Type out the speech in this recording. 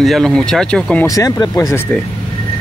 Ya los muchachos, como siempre, pues.